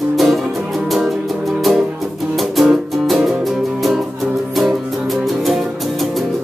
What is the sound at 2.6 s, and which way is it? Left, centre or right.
Music, centre.